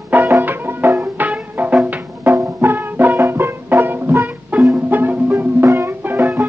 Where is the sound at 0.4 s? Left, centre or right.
Right.